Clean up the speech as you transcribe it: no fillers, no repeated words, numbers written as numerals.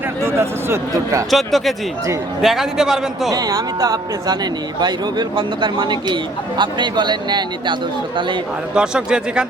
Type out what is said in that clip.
দুধ আছে 14টা। 14 কেজি। জি। দেখা দিতে পারবেন তো? হ্যাঁ, আমি তো আপনি জানেনই ভাই, রবিউল খন্দকার মানে কি আপনিই বলেন ন্যায় নীতি আদর্শ। তাহলে আর দর্শক যে যেখান